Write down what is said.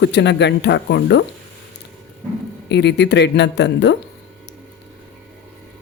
ಕುಚ್ಚನ್ನ ಗಂಟು ಹಾಕ್ಕೊಂಡು ಈ ರೀತಿ ಥ್ರೆಡ್ನ ತಂದು.